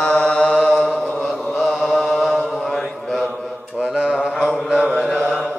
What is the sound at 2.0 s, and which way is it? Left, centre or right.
Mantra, centre.